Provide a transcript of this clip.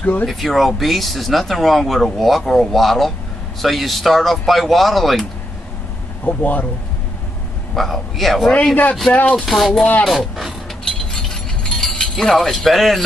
Good. If you're obese, there's nothing wrong with a walk or a waddle. So you start off by waddling. A waddle. Well, yeah. Well, Ring that bells for a waddle. You know, it's better than